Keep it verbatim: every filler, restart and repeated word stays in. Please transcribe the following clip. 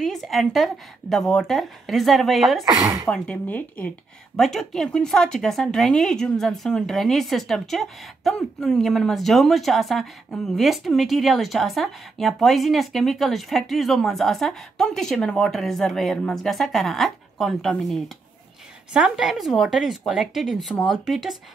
Enter the water reservoirs and contaminate it. बच्चों, कह कुन सात गसान ड्रेनेज, यम जन सन ड्रेनेज सिस्टम तम यमन मज जर्मज आसान, वेस्ट मटीरियल्स आसान या पॉइजनस केमिकल्स फैक्ट्रीजो मज आसान, तम त यमन वाटर रिजर्वायर मज गसान करान अत contaminate. Sometimes water is collected in small pits.